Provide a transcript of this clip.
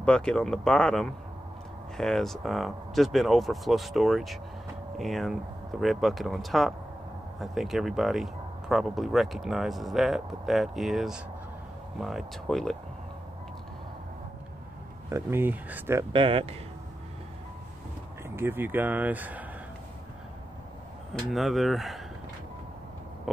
Bucket on the bottom has just been overflow storage, and the red bucket on top, I think everybody probably recognizes that, but that is my toilet. Let me step back and give you guys another.